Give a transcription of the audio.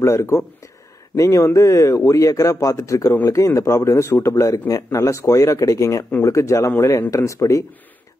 இருக்கும். நீங்கள் வந்து ஒரு ஏக்கராக பார்த்துட்டு இருக்கிறவங்களுக்கு இந்த ப்ராப்பர்ட்டி வந்து சூட்டபுளாக இருக்குங்க. நல்லா ஸ்கொயராக கிடைக்குங்க உங்களுக்கு. ஜலமூலையில் என்ட்ரன்ஸ் படி.